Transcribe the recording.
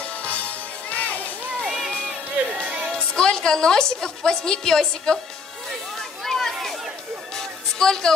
Сколько носиков у 8 песиков? Сколько